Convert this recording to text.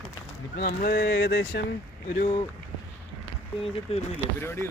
ഇനിയിപ്പോൾ നമ്മൾ ഏകദേശം ഒരു തീർന്നില്ലേ പരിപാടി?